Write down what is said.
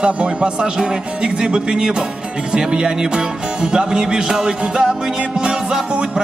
Тобой пассажиры, и где бы ты ни был, и где бы я ни был, куда бы ни бежал и куда бы ни плыл, забудь про